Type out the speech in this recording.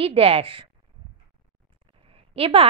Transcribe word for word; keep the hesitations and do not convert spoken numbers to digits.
Dash. এবার।